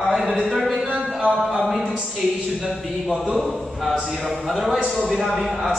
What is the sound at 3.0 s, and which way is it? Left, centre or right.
A man's voice, centre.